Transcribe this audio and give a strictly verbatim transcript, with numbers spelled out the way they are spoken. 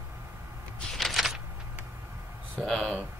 So.